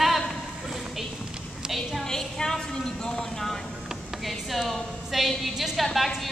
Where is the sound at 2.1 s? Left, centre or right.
Centre.